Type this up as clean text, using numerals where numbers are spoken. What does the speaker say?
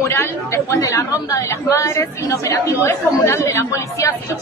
Mural después de la ronda de las madres y un operativo descomunal de la policía se lo